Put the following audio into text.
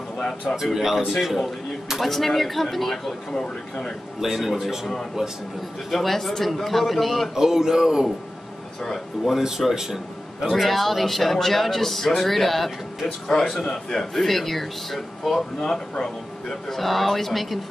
The laptop. It would be conceivable that you'd be What's the name of your company? And Michael would come over to kind of Land see what's going Innovation, on. Weston Company. Weston Company. Oh no! That's all right. The one instruction. That's okay. Reality show. Joe just screwed up. It's close enough. Yeah, there you go. Figures. Good. Pull up. Not a problem. Get up there. So always making